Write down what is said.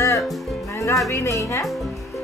महंगा भी नहीं है।